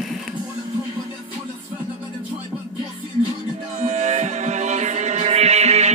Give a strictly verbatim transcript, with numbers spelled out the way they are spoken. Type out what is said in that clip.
Polen pumpade fulla svennar med en tribal på sin högerarm.